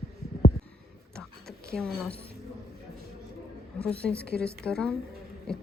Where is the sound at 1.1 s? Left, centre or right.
Centre.